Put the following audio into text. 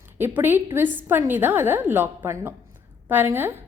இப்படி ட்விஸ்ட் பண்ணி தான் அதை லாக் பண்ணணும். பாருங்கள்.